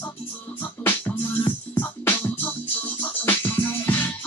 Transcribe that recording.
Oh, oh, oh, oh, no, no. Oh, oh, oh, oh, oh, oh, no.